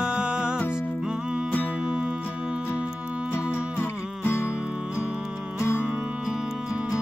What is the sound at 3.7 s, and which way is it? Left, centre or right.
Music, left.